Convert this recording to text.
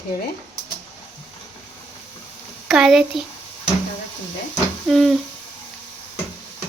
ಹೇಳಿ. ಕಾದೈತಿ. ಕಾದತ್ತಿಂದೆ. ಹ್ಞೂ.